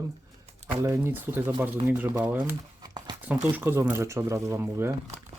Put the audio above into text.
Ale nic tutaj za bardzo nie grzebałem. Są to uszkodzone rzeczy, od razu Wam mówię.